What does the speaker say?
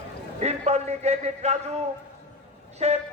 Bhimpalli David Raju, Sheikh.